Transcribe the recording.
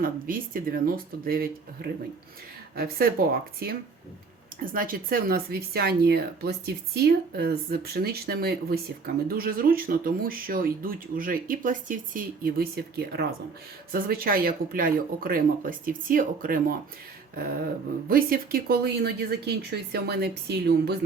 На 299 гривень. Все по акції. Значить, це в нас вівсяні пластівці з пшеничними висівками. Дуже зручно, тому що йдуть уже і пластівці, і висівки разом. Зазвичай я купляю окремо пластівці, окремо висівки, коли іноді закінчується у мене псіліум. Ви